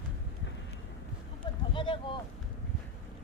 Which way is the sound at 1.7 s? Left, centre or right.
Left.